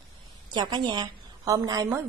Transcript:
Chào cả nhà, hôm nay mới.